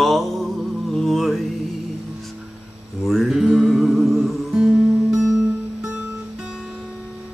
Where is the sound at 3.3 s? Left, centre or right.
Centre.